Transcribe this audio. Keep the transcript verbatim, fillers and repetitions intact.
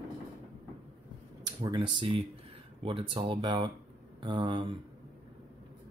We're gonna see what it's all about. Um,